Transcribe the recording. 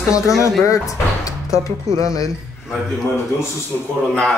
A lanterna aberta. Tá procurando ele. Mas, mano, deu um susto no Coronado.